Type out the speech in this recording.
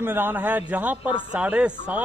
मैदान है जहां पर 7.5।